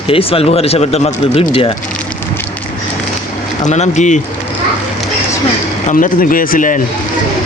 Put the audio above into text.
এই ইসমাইল বুখারি সাহেবের তো মাত্র দুইটা। আপনার নাম কি? আপনি এতদিন গিয়েছিলেন?